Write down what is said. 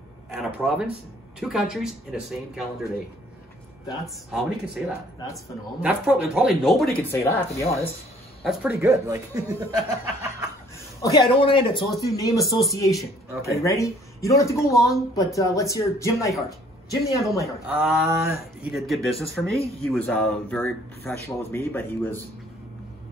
And a province, two countries in the same calendar day. How many can say that? That's phenomenal. That's probably nobody can say that, to be honest. That's pretty good. Like, Okay, I don't want to end it, so let's do name association. Okay. Are you ready? You don't have to go long, but let's hear Jim Neidhart. Jim the Anvil Neidhart. He did good business for me. He was very professional with me, but he was